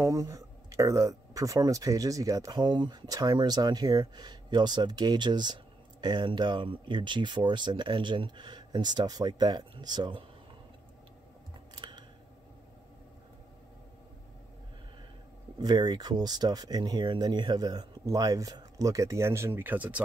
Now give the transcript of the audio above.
Home, or the performance pages, you got home timers on here. You also have gauges and your G-force and engine and stuff like that. So very cool stuff in here. And then you have a live look at the engine because it's